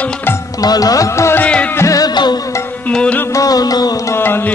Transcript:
মালা করে দেব মোর বনমালী।